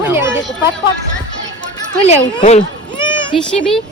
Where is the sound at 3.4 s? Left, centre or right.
Centre.